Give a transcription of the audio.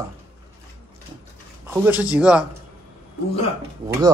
猴哥吃几个？五个。五个。